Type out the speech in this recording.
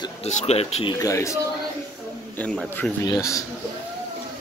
Described to you guys in my previous.